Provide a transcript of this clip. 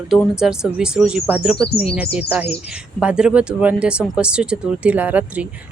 2026 रोजी भाद्रपद महिन्यात येत आहे. भाद्रपद वंद्य संकष्ट चतुर्थीला रात्री.